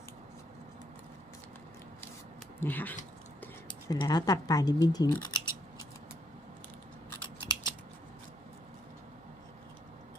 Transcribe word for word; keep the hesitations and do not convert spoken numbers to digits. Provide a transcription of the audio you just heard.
นี่ค่ะ เสร็จแล้วตัดปลายริบบิ้นทิ้ง